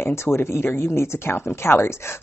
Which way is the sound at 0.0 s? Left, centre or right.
Left.